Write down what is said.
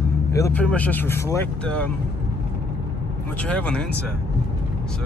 It'll pretty much just reflect what you have on the inside. So.